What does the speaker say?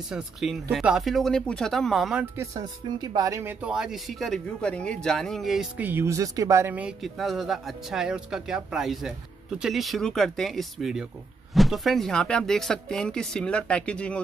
Sunscreen है। तो काफ़ी लोगों ने पूछा था मामाअर्थ के सनस्क्रीन के बारे में, तो आज इसी का रिव्यू करेंगे, जानेंगे इसके यूजेस के बारे में, कितना ज़्यादा अच्छा है और उसका क्या प्राइस है। तो चलिए शुरू करते हैं इस वीडियो को। तो फ्रेंड्स यहाँ पे आप देख सकते हैं इनकी सिमिलर पैकेजिंग।